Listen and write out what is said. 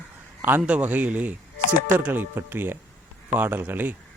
அந்த வகையிலே சித்தர்களை பற்றிய பாடல்களை.